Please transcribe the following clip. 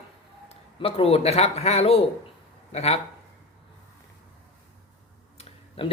มะกรูดนะครับ5ลูกนะครับ